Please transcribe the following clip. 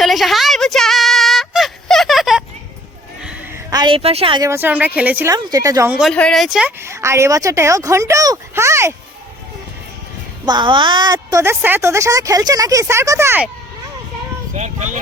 চলে এসে, হাই বুচা। আর এই পাশে আগের বছর আমরা খেলেছিলাম, যেটা জঙ্গল হয়ে রয়েছে। আর এবছরটা ও ঘন্টু, হাই বাবা, তোদের স্যার তোদের সাথে খেলছে নাকি? স্যার কোথায়?